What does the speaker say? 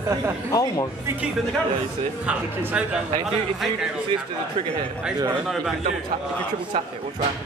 Oh my! He keeps in the camera. Yeah, you see. And if you see this, there's a trigger here. I just want to know about you. Double tap, if you triple tap it, we'll try.